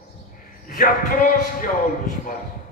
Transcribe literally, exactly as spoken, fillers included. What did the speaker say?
Γιατρός για όλους μας.